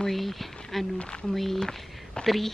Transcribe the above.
Amoy, ano, amoy tree.